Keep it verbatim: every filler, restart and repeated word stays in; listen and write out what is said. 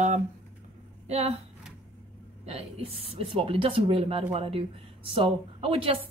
Um, yeah, yeah, it's, it's wobbly. It doesn't really matter what I do. So I would just